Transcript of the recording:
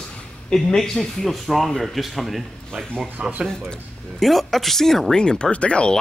It makes me feel stronger just coming in, like more confident. You know, after seeing a ring in person, they got a lot.